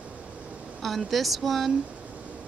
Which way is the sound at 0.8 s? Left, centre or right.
Centre.